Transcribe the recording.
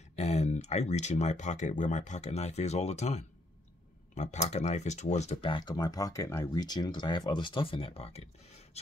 And I reach in my pocket where my pocket knife is all the time. My pocket knife is towards the back of my pocket, and I reach in because I have other stuff in that pocket.